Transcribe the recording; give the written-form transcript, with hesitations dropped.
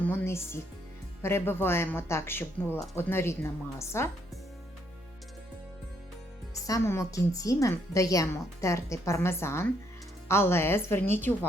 Лимонний сік. Перебиваємо так, щоб була однорідна маса. В самому кінці ми даємо тертий пармезан, але зверніть увагу,